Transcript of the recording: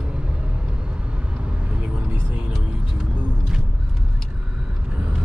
And they want to be seen on YouTube. Move.